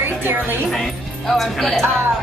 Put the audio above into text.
Very dearly. Oh, I'm good at that.